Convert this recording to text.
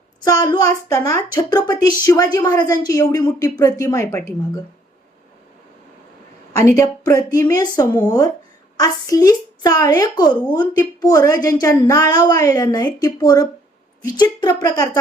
चालू असताना छत्रपती शिवाजी महाराजांची एवढी मोठी प्रतिमा आहे पाठीमागं आणि त्या प्रतिमेसमोर असली चाळे करून ती पोरं ज्यांच्या नाळा वाळल्या नाहीत, ती पोरं विचित्र प्रकारचा.